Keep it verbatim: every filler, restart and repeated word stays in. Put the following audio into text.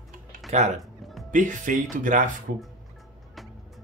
Cara, perfeito gráfico.